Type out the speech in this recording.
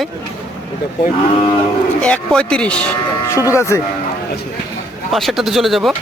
1.35। সুযোগ আছে। পাশেরটাতে চলে যাব।